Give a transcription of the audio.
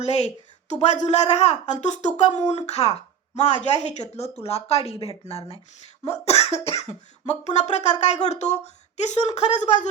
लय तू बाजूला राहा आणि तूच तू कमवून खा, माझ्या ह्याच्यातलं तुला काडी भेटणार नाही. मग मग पुन्हा प्रकार काय घडतो, ती सून खरंच बाजूला.